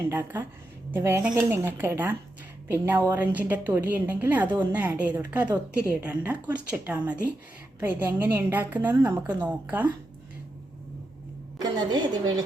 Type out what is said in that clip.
ഉണ്ടാക്കാം. ഇത് വേണമെങ്കിൽ നിങ്ങൾക്ക് ഇടാം. പിന്നെ ഓറഞ്ചിന്റെ തൊലി ഉണ്ടെങ്കിൽ അതൊന്ന് ആഡ് ചെയ്ത് കൊടുക്കുക. അത് ഒത്തിരി ഇടണ്ട, കുറച്ചിട്ടാൽ മതി. അപ്പോൾ ഇതെങ്ങനെ ഉണ്ടാക്കുന്നത് നമുക്ക് നോക്കാം. ഇത്.